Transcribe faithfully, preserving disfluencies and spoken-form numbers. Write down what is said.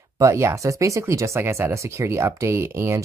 But yeah, so it's basically just like I said, a security update and